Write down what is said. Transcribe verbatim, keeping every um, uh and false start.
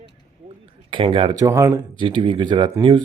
Khengar Chauhan, GTV Gujarat news.